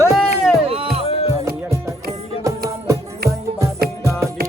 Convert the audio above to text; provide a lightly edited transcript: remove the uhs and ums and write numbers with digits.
আমি একটা গরিব মানুষ, নাই বাড়ি গাড়ি।